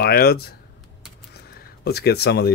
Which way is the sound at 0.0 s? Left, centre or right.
Left.